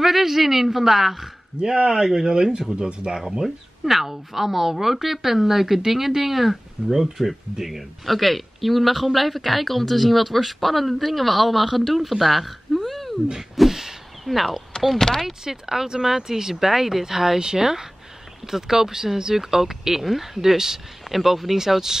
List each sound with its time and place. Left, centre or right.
0.0 s speech: centre
1.6 s speech: right
3.4 s a man's voice: centre
13.6 s a sound: centre
14.2 s a man's voice: centre
15.0 s speech: centre
15.4 s speech: centre
21.1 s speech: centre